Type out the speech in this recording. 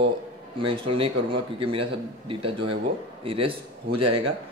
मैं इंस्टॉल नहीं करूँगा क्योंकि मेरा सब डेटा जो है वो इरेज हो जाएगा।